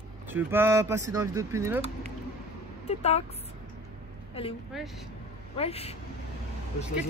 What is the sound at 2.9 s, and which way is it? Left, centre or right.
Speech, centre.